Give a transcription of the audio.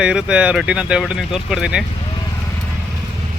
ಇರುತ್ತೆ ರೊಟೀನ್ ಅಂತ ಹೇಳ್ಬಿಟ್ಟು ನಿಮ್ಗೆ ತೋರಿಸ್ಕೊಡ್ತೀನಿ.